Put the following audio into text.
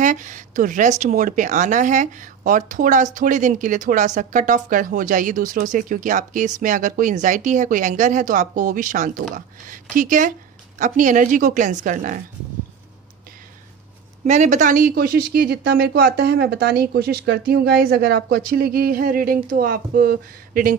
है तो rest mode पे आना है और थोड़े दिन के लिए थोड़ा सा कट ऑफ कर हो जाइए दूसरों से, क्योंकि आपके इसमें अगर कोई एंजाइटी है, कोई एंगर है तो आपको वो भी शांत होगा। ठीक है, अपनी एनर्जी को क्लेंस करना है। मैंने बताने की कोशिश की, जितना मेरे को आता है मैं बताने की कोशिश करती हूँ गाइज। अगर आपको अच्छी लगी है रीडिंग तो आप रीडिंग।